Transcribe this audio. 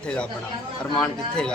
کتھے گا اپنا؟ ارمان کتھے گا؟